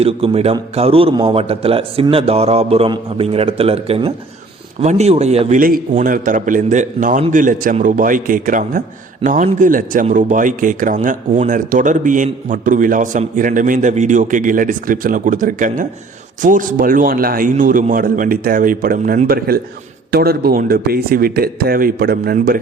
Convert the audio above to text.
இருக்கும் இடம் கரூர் மாவட்டத்தில் சின்ன தாராபுரம் அப்படிங்கிற இடத்துல இருக்குங்க. வண்டியுடைய விலை ஓனர் தரப்பிலிருந்து 4 லட்சம் ரூபாய் கேட்குறாங்க. 4 லட்சம் ரூபாய் கேட்குறாங்க. ஓனர் தொடர்பு எண் மற்றும் விலாசம் இரண்டுமே இந்த வீடியோக்கு கீழே டிஸ்கிரிப்ஷனில் கொடுத்துருக்காங்க. ஃபோர்ஸ் பல்வானில் 500 மாடல் வண்டி தேவைப்படும் நண்பர்கள் தொடர்பு கொண்டு பேசிவிட்டு தேவைப்படும் நண்பர்கள்.